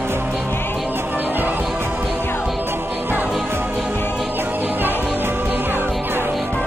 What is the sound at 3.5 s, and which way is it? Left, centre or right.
Music, right.